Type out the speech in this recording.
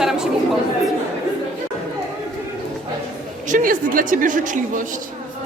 Staram się mu pomóc. Czym jest dla ciebie życzliwość?